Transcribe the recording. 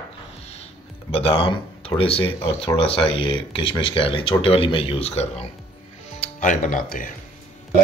बादाम थोड़े से और थोड़ा सा ये किशमिश कह लें, छोटे वाली मैं यूज़ कर रहा हूँ। आए बनाते हैं।